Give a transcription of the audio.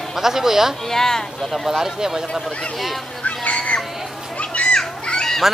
Makasih, Bu, ya. Iya. Udah tambah laris ya, banyak dapat rezeki. Iya, mudah-mudahan. Mana?